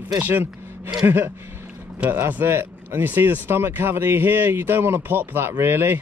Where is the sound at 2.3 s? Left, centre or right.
Right.